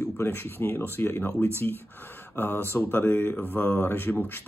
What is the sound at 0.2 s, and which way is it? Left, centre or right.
Speech, left.